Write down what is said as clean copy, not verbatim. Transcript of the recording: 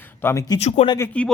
তো আমি কিছুক্ষণ আগে কি